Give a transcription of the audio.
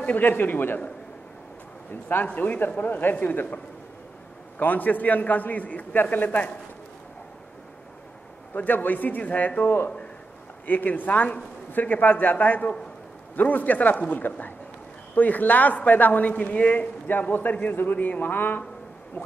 के बगैर शऊरी हो जाता है। इंसान शऊरी तौर पर, गैर शऊरी तौर पर, कॉन्शियसली अनकॉन्शियसली इख्तियार कर लेता है। तो जब वैसी चीज़ है तो एक इंसान दूसरे के पास जाता है तो ज़रूर उसके असरात कबूल करता है। तो इखलास पैदा होने के लिए जहाँ बहुत सारी चीज़ें ज़रूरी हैं, वहाँ।